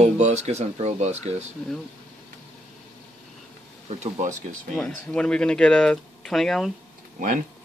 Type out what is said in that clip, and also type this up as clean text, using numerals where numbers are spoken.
Proboscis and proboscis. Yep. For Tobuscus fans. When are we gonna get a 20 gallon? When?